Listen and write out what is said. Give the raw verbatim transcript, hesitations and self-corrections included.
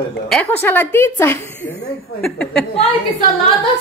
Έχω σαλατίτσα. Δεν έχει φαγητό, δεν έχει. Φάει τη σαλάτα.